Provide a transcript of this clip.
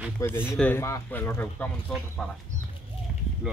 Y pues de allí lo demás pues lo rebuscamos nosotros para lo